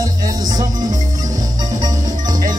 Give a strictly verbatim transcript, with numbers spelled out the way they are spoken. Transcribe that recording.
El son. El